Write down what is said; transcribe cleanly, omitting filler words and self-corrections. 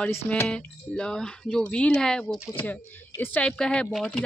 और इसमें जो व्हील है वो कुछ इस टाइप का है, बहुत ही।